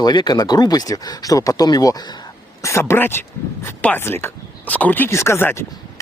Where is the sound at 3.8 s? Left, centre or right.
Centre.